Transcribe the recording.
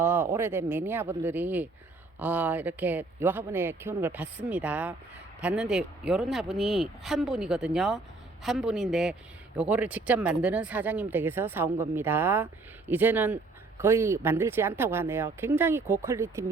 오래된 매니아 분들이 이렇게 요 화분에 키우는 걸 봤습니다. 봤는데 요런 화분이 환분이거든요. 환분인데 요거를 직접 만드는 사장님 댁에서 사온 겁니다. 이제는 거의 만들지 않다고 하네요. 굉장히 고퀄리티입니다.